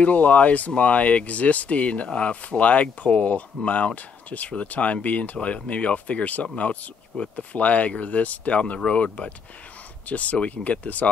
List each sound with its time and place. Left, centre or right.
0.0 s speech: left